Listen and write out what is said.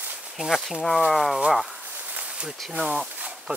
東側はうちの土